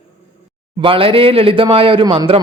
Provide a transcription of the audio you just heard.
വളരെ ലളിതമായ ഒരു മന്ത്രം.